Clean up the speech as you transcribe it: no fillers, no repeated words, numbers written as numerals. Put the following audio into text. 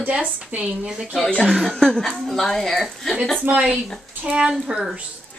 Desk thing in the kitchen. Oh, yeah. A lot of hair. It's my tan purse.